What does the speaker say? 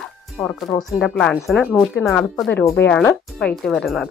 Orchid റോസിന്റെ പ്ലാന്റ്സിന് 140 രൂപയാണ് rate വരുന്നത്.